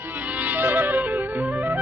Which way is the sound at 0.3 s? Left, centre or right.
Right.